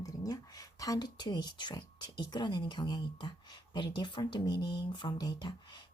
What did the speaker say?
들은요, tend to extract, 이끌어내는 경향이 있다. Very different meaning from data.